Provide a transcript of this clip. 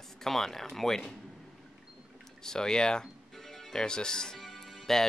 Come on now, I'm waiting. So yeah, there's this bad.